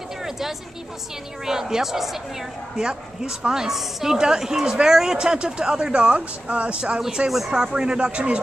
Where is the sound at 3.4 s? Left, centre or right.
Centre.